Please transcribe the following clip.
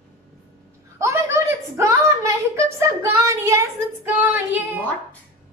Oh my god, it's gone! My hiccups are gone! Yes, it's gone! Yeah! What?